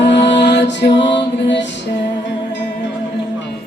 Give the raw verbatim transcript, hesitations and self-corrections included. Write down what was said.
Zaciągnę się.